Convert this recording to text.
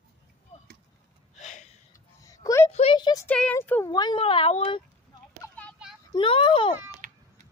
Could we please just stay in for one more hour? No.